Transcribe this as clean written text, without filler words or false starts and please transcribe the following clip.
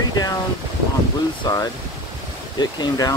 Down on blue side, it came down.